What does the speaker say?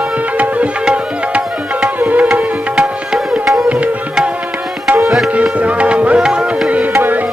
Sakhi Shyam.